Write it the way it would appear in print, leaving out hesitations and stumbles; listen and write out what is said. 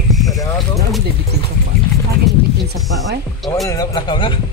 Ano di bitin sa pa? Lagi bitin sa pa, oy. Oh, ano, lakaw na.